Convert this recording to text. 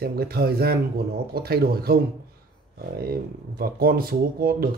Xem cái thời gian của nó có thay đổi không. Đấy, và con số có được.